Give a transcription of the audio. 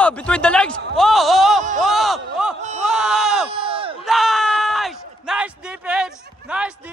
Between the legs. Oh! Nice! Nice defense! Nice defense!